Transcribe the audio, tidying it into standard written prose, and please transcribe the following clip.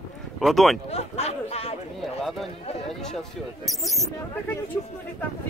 Ладонь. Не, ладонь, они сейчас все это. Так они чухнули там.